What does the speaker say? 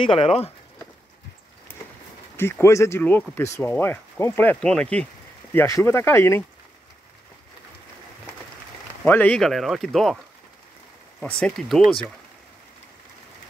Galera, ó. Que coisa de louco, pessoal, olha. Completona aqui. E a chuva tá caindo, hein? Olha aí, galera, olha que dó. Uma 112, ó.